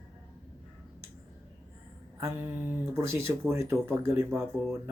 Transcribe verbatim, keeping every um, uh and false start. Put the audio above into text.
Ang proseso po nito, pag halimbawa po.